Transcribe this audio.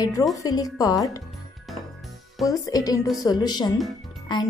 Hydrophilic part pulls it into solution and